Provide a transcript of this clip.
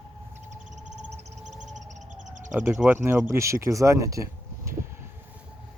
Адекватні обрізчики зайняті.